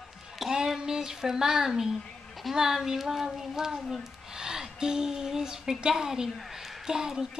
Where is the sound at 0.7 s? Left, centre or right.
Centre.